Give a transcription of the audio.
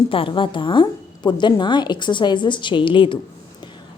తర్వాత పొద్దున్న ఎక్సర్సైజెస్ చేయలేదు.